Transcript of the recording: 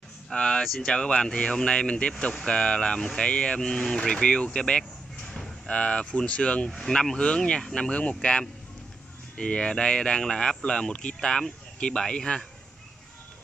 Xin chào các bạn, thì hôm nay mình tiếp tục làm cái review cái bét phun sương 5 hướng nha, 5 hướng một cam. Thì đây đang là áp là 1,8 kg, 1,7 kg ha.